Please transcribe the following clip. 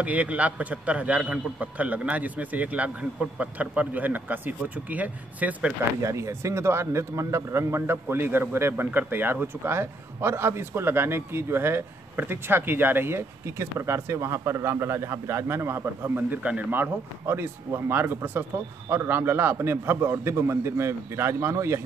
1,75,000 घनफुट पत्थर लगना है, जिसमें से 1 लाख घनफुट पत्थर पर जो है नक्काशी हो चुकी है, शेष पर कार्य जारी है। सिंहद्वार, नृत्य मंडप, रंग मंडप, कोली गर्भगृह बनकर तैयार हो चुका है और अब इसको लगाने की जो है प्रतीक्षा की जा रही है कि किस प्रकार से वहाँ पर रामलला जहाँ विराजमान है वहाँ पर भव्य मंदिर का निर्माण हो और इस वह मार्ग प्रशस्त हो और रामलला अपने भव्य और दिव्य मंदिर में विराजमान हो। यह।